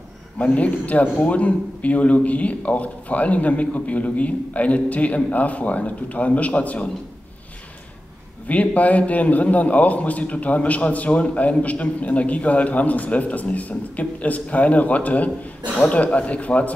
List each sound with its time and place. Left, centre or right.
0.4 s a man's voice: left
8.5 s a man's voice: left